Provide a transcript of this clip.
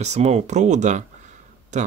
Самого провода. Так.